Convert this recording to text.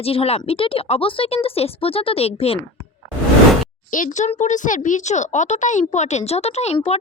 হাজির হলাম। ভিডিওটি অবশ্যই কিন্তু শেষ পর্যন্ত দেখবেন। একজন পুরুষের বীর্য অতটা ইম্পর্টেন্ট যতটা ইম্পর্টেন্ট।